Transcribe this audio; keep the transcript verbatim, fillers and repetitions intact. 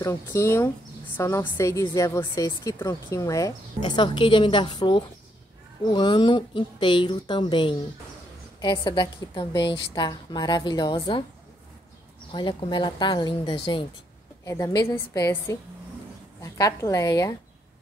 Tronquinho, só não sei dizer a vocês que tronquinho é. Essa orquídea me dá flor o ano inteiro também. Essa daqui também está maravilhosa. Olha como ela tá linda, gente. É da mesma espécie da Cattleya.